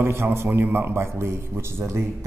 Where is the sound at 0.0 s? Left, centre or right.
Right.